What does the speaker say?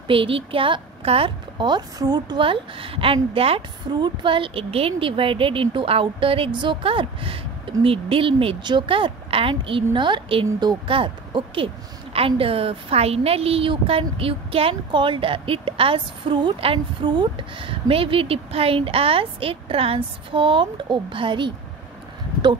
Pericarp or fruit wall, and that fruit wall again divided into outer exocarp, middle mesocarp and inner endocarp. Okay, and finally you can call it as fruit, and fruit may be defined as a transformed ovary.